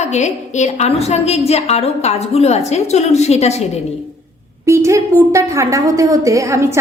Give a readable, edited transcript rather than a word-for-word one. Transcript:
আগে এর আনুষঙ্গিক যে আরও কাজগুলো আছে চলুন সেটা সেরে নিই। পিঠের পুরটা ঠান্ডা হতে হতে আমি